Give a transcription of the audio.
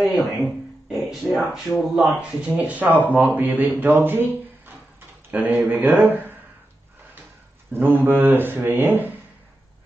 Feeling it's the actual light fitting itself might be a bit dodgy. And here we go. Number 3 in.